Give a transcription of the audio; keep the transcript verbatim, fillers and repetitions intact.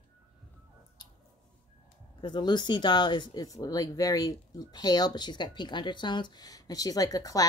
Because the Lucy doll is, is like very pale, but she's got pink undertones. And she's like a classic.